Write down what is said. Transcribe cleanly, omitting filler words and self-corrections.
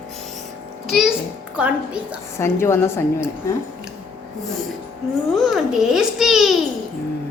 Cheese corn pizza. Sanju വന്ന സഞ്ജുവിന്. Tasty.